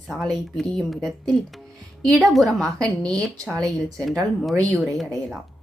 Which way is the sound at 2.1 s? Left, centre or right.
Centre.